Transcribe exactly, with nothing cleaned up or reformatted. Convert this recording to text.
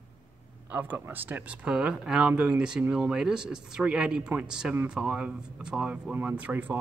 I've got my steps per, and I'm doing this in millimeters. It's three eighty point seven five five one one three five.